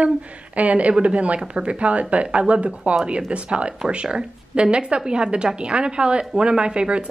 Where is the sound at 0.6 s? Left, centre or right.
Right.